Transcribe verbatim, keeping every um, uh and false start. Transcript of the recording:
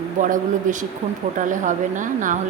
বড়াগুলো বেশিক্ষণ ফোটালে হবে না, না হলে।